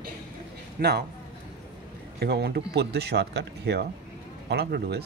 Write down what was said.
Now, if I want to put the shortcut here, all I have to do is